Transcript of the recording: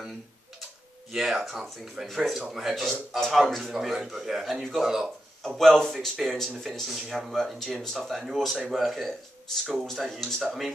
Yeah, I can't think of any off the top of my head. Just tons of them, really. But yeah. And you've got a wealth of experience in the fitness industry, having worked in gyms and stuff like that, and you also work at schools, don't you, and stuff. I mean,